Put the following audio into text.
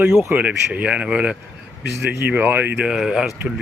Yok öyle bir şey. Yani böyle bizdeki gibi haydi her türlü.